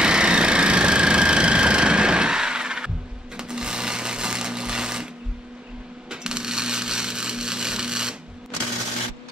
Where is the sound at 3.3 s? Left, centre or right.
Right.